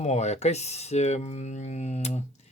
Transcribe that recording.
Якесь.